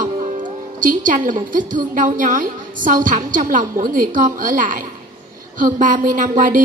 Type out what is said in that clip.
Chiến tranh là một vết thương đau nhói, sâu thẳm trong lòng mỗi người con ở lại. Hơn 30 năm qua đi.